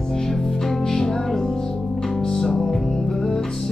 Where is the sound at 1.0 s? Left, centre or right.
Centre.